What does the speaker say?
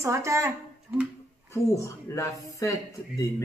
สอจ้า Pour la fête des